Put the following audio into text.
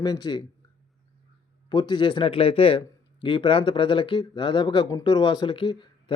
నిర్మించి పూర్తి చేసినట్లయితే ఈ ప్రాంత ప్రజలకి, దాదాపుగా గుంటూరు వాసులకి.